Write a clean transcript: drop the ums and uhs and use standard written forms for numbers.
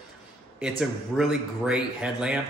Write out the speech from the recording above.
It's a really great headlamp.